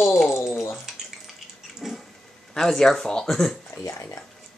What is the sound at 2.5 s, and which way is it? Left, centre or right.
Speech, centre.